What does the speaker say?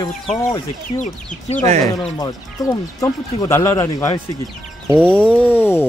부터 이제 키우다 네. 보면은 막 조금 점프 뛰고 날아다니고 할 수 있게. 오.